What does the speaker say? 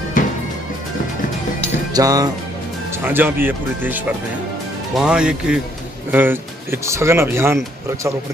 जहाँ जहाँ भी है पूरे देश भर में, वहाँ एक सघन अभियान वृक्षारोपण।